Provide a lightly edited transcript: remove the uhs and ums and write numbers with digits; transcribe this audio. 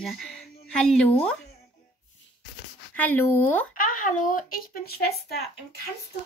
Hallo? Hallo? Ah, hallo, ich bin Schwester. Kannst du